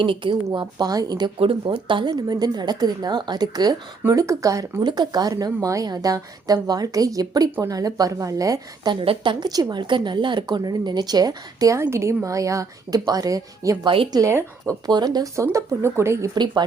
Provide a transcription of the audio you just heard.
இன்னைக்கு உன் அப்பா இந்த குடும்பம் தலை நிமிர்ந்து நடக்குதுன்னா அதுக்கு முழுக்க காரணம் மாயா தான். தன் வாழ்க்கை எப்படி போனாலும் பரவாயில்ல, தன்னோட தங்கச்சி வாழ்க்கை நல்லா இருக்கணும்னு நினைச்ச தியாகினி மாயா. இங்க பாரு, என் வயிற்றுல பிறந்த சொந்த பொண்ணு கூட இப்படி.